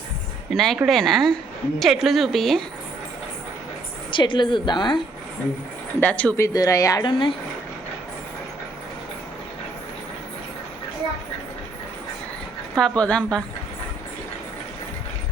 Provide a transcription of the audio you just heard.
వినాయకుడేనా? చెట్లు చూపి, చెట్లు చూద్దామా? దా చూపిద్దురా, యాడున్నాయి? పా పోదాం పా.